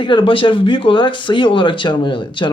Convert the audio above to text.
Tekrar baş harfi büyük olarak sayı olarak çağırmalı.